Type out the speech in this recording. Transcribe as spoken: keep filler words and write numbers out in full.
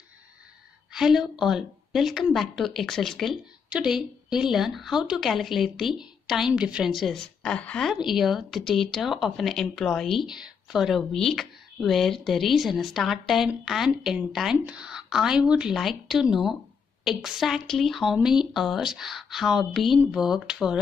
Hello all, welcome back to Excel Skill. Today we'll learn how to calculate the time differences. I have here the data of an employee for a week where there is a start time and end time. I would like to know exactly how many hours have been worked for.